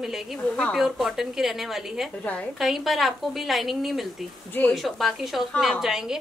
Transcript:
मिलेगी, वो भी प्योर कॉटन की रहने वाली है। कहीं पर आपको भी लाइनिंग नहीं मिलती। कोई बाकी शॉप में आप जाएंगे।